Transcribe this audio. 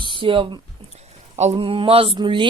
Алмазну.